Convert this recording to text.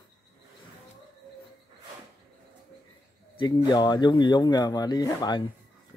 Chân giò dung gì dung rồi mà đi hát bằng.